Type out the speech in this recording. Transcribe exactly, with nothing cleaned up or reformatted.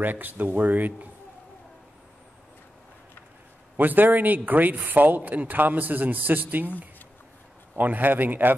Directs the Word. Was there any great fault in Thomas's insisting on having